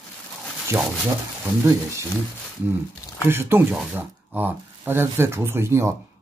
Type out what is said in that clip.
饺子、馄饨也行。这是冻饺子啊，大家在煮的时候一定要。